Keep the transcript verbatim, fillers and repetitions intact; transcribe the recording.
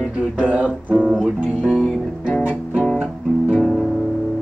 The daffodil.